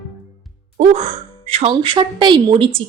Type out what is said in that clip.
উহ, সংসারটাই মরীচিকা।